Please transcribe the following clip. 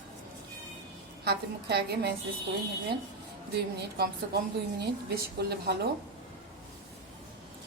হাতে মুখে আগে ম্যাসেজ করে নেবেন 2 মিনিট, কমসে কম 2 মিনিট, বেশি করলে ভালো।